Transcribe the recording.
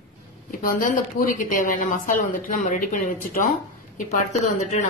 இப்போ வந்து அந்த பூரிக்கு தேவையான மசாலா வந்துட்டு நம்ம ரெடி பண்ணி வச்சுட்டோம். இப்போ அடுத்தது வந்துட்டு